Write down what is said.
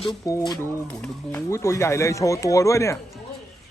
ดูปูดูบูดูบูตัวใหญ่เลยโชว์ตัวด้วยเนี่ย